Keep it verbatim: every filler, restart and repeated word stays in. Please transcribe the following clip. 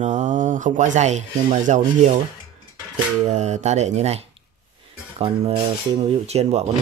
Nó không quá dày nhưng mà dầu nó nhiều thì ta để như này. Còn khi mà ví dụ chiên bỏ con.